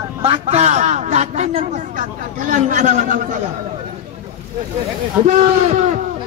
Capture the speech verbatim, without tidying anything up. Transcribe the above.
Maka yakin dan pastikan kalian adalah kawan saya. Hidup!